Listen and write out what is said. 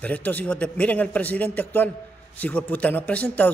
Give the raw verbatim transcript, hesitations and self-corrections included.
Pero estos hijos de... Miren al presidente actual. Si hijo de puta no ha presentado.